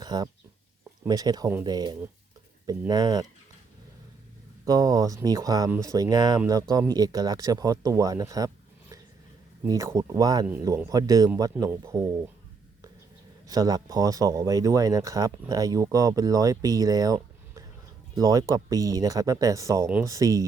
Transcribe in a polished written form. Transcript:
ครับ ไม่ใช่ทองแดง เป็นนาค ก็มีความสวยงามแล้วก็มีเอกลักษณ์เฉพาะตัวนะครับ มีขุดว่านหลวงพ่อเดิมวัดหนองโพ สลักพศไว้ด้วยนะครับ อายุก็เป็น100 ปีแล้ว100 กว่าปีนะครับ ตั้งแต่